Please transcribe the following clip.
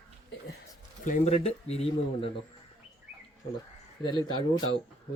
Flame red വിരിയുന്നത് കൊണ്ടുണ്ടോ, ഇതെല്ലാം താഴോട്ടാവും.